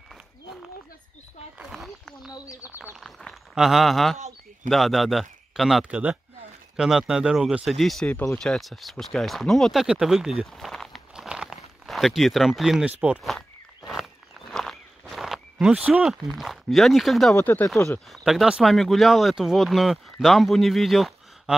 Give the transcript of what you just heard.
Вон можно спускаться, видишь, вон на лыжах. Ага. Да. Канатка, да? Да. Канатная дорога, садись и получается спускайся. Ну вот так это выглядит. Такие трамплинный спорт. Ну все, я никогда вот это тоже. Тогда с вами гулял, эту водную дамбу не видел.